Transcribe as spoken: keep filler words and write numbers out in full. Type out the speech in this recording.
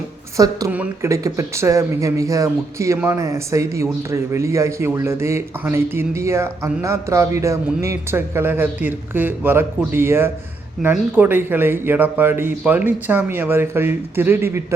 சற்று முன் கிடைக்கப்பெற்ற மிக மிக முக்கியமான செய்தி ஒன்று வெளியாகி உள்ளது. அனைத்து இந்திய அண்ணா திராவிட முன்னேற்ற கழகத்திற்கு வரக்கூடிய நன்கொடைகளை எடப்பாடி பழனிசாமி அவர்கள் திருடிவிட்ட.